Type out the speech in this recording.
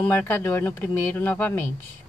O marcador no primeiro novamente.